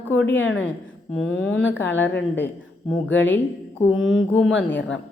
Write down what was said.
കൊടിയാണ്. 3 കളറുണ്ട്. മുകളിൽ കുങ്കുമ നിറം.